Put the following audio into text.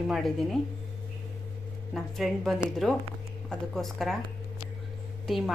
ಮಾಡಿದ್ದೀನಿ. ನಮ್ಮ ಫ್ರೆಂಡ್ ಬಂದಿದ್ದರು, ಅದಕ್ಕೋಸ್ಕರ ಟೀ.